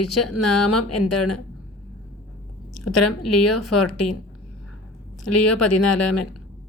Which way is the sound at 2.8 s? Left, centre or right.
Left.